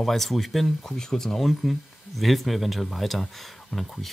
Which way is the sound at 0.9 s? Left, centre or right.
Centre.